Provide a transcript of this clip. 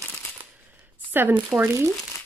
740.